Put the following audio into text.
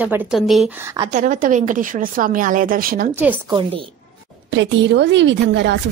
పడుతుంది. ఆ తర్వాత వెంకటేశ్వర స్వామి ఆలయ దర్శనం చేసుకోండి. ప్రతిరోజు ఈ విధంగా రాసు.